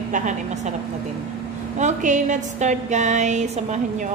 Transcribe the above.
Timplahan ay masarap na din. Okay, let's start, guys. Samahan niyo.